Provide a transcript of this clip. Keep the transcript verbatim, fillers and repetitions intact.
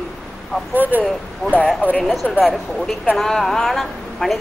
அப்போது கூட அவர் என்ன சொல்றாரு, கோடிக்கணக்கான மனித.